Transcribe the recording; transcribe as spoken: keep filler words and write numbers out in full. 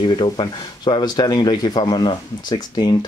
Leave it open. So I was telling you, like, if I'm on a sixteen.